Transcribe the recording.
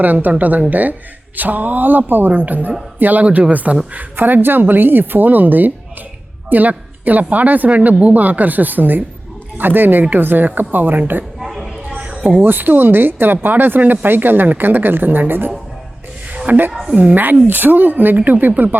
ఎంత ఉంటుందంటే చాలా పవర్ ఉంటుంది. ఎలాగో చూపిస్తాను. ఫర్ ఎగ్జాంపుల్ ఈ ఫోన్ ఉంది, ఇలా ఇలా పాడేసిన వెంటనే భూమి ఆకర్షిస్తుంది. అదే నెగిటివ్స్ యొక్క పవర్ అంటే. ఒక వస్తువు ఉంది, ఇలా పాడేసిన వెంటనే పైకి వెళ్దండి, కిందకి వెళ్తుందండి ఇది. అంటే maximum negative people.